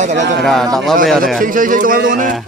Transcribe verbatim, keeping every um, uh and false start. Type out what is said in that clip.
Ra, tak apa ya. Sing sing sing.